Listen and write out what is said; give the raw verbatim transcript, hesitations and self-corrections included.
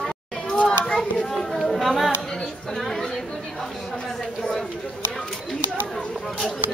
Mama.